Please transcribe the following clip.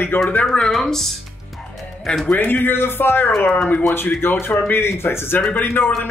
Go to their rooms. And when you hear the fire alarm, we want you to go to our meeting place. Does everybody know where the